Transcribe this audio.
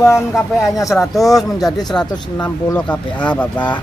KPA-nya 100 menjadi 160 kPa Bapak.